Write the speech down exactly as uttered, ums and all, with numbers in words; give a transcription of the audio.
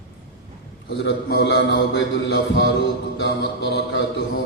হযরত মাওলানা ওবায়দুল্লাহ ফারুক দামাত বারাকাতুহুম।